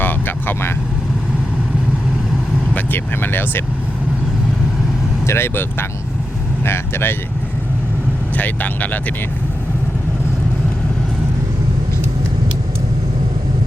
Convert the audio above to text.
ก็กลับเข้ามา เก็บให้มันแล้วเสร็จ จะได้เบิกตังค์ นะจะได้ ใช้ตังค์กันแล้วทีนี้